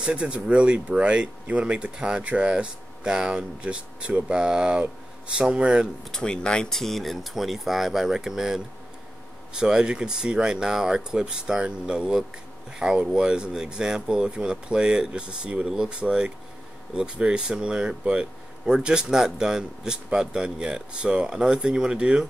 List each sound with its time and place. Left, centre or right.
0.0 s speech: centre
6.1 s speech: centre